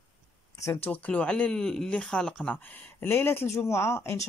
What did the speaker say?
تنتوكلوا على اللي خالقنا. ليلة الجمعة إن.